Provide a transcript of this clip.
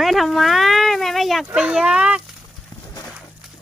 แม่ทำไม แม่ไม่อยากเปียก